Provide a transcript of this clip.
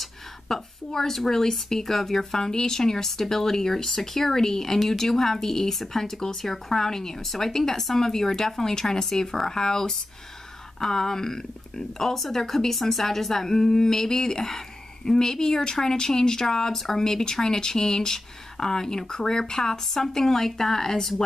But fours really speak of your foundation, your stability, your security, and you do have the Ace of Pentacles here crowning you. So I think that some of you are definitely trying to save for a house. Also, there could be some Sages that maybe you're trying to change jobs, or maybe trying to change, you know, career paths, something like that as well.